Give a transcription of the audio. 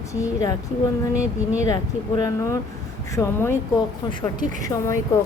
রাখি বন্ধনের দিনে রাখি পরানোর সময় কখন, সঠিক সময় কখন?